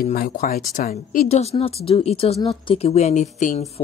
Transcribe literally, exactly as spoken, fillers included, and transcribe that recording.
In my quiet time. It does not do, it does not take away anything.